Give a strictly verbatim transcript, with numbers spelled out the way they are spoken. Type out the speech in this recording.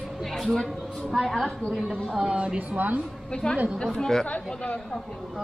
Good. Hi, I like to the uh, this one. Which one? The small Yeah. size or the coffee?